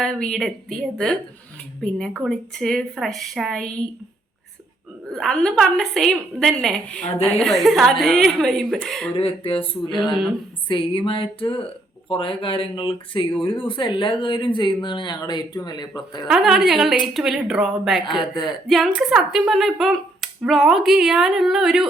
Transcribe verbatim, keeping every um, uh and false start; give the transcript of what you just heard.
വീടെത്തിയത്. പിന്നെ കുളിച്ച് ഫ്രഷായി. അന്ന് പറഞ്ഞ സെയിം തന്നെ. അതേ vibe. അതേ വൈബ്. ഒരു വ്യത്യാസവുമില്ല. കാരണം സെയിം ആയിട്ട് കുറെ കാര്യങ്ങൾ ചെയ്തു. ഒരു ദിവസം എല്ലാ കാര്യവും ചെയ്യുന്നതാണ് ഞങ്ങളുടെ ഏറ്റവും വലിയ പ്രത്യേകത. അതാണ് ഞങ്ങളുടെ ഏറ്റവും വലിയ ഡ്രോബാക്ക്. അതെ. ഞങ്ങൾക്ക് സത്യം പറഞ്ഞാൽ ഇപ്പം വ്ളോഗ് ചെയ്യാനുള്ള ഒരു